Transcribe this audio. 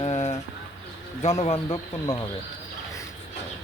জনবান্ধবপূর্ণ হবে।